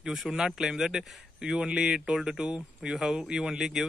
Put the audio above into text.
You should not claim that you only told to, you only give.